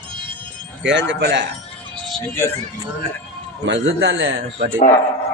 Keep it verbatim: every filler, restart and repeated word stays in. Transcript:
ఏం చెప్పలే, మళ్ళీ చూద్దాంలే పట్టి.